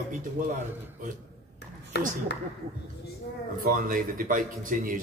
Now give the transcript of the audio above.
Beat the will out of him, but you'll see. And finally, the debate continues.